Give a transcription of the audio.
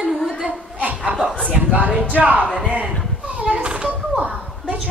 Venute. Ah, boh, sei ancora giovane. La vestita tua. Beh,